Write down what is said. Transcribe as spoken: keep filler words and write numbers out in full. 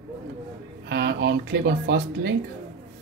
And on click on first link.